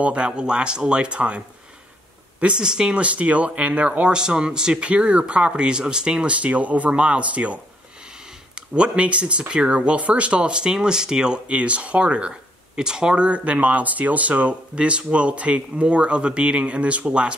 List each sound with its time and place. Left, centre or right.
0.0 s speech: right
2.4 s speech: centre
3.0 s speech: right
4.1 s speech: centre